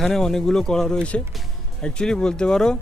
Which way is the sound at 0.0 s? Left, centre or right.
Centre.